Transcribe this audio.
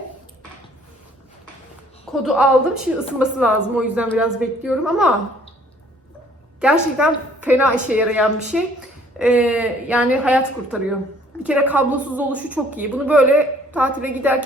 Kodu aldım. Şimdi ısınması lazım. O yüzden biraz bekliyorum ama gerçekten fena işe yarayan bir şey. Yani hayat kurtarıyor. Bir kere kablosuz oluşu çok iyi. Bunu böyle tatile giderken